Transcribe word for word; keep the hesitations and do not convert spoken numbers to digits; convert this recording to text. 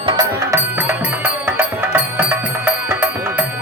(no speech)